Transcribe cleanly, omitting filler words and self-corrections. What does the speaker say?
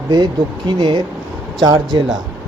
দক্ষিণের চার জেলা।